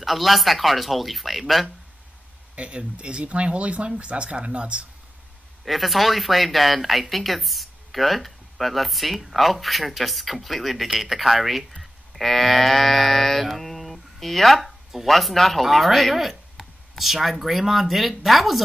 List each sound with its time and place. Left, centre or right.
0.0 s speech: centre
2.5 s speech: right
5.7 s speech: centre
11.8 s a sound: centre